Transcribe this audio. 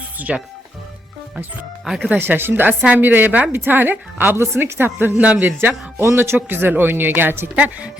Susacak. Ay, arkadaşlar şimdi Aselmira'ya ben bir tane ablasının kitaplarından vereceğim. Onunla çok güzel oynuyor gerçekten.